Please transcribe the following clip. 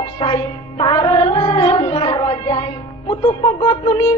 Say bareuleum ngarojay. Mutu pogot nu.